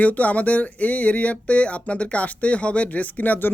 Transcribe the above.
যেহেতু আমাদের এই এরিয়াতে আপনাদেরকে আসতেই হবে ড্রেস কেনার জন্য।